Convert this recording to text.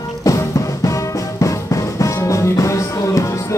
Szanowni Państwo, uroczystość.